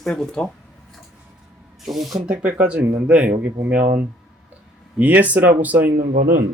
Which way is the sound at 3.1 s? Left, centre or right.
Centre.